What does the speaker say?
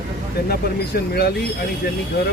त्यांना परमिशन मिळाली आणि ज्यांनी घरं.